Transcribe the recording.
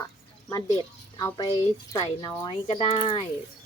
มาเด็ดเอาไปใส่น้อยก็ได้